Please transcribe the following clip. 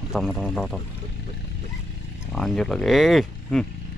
Mantap, mantap, mantap, mantap. Lanjut lagi.